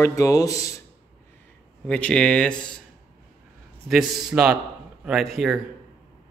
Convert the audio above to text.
Goes, which is this slot right here.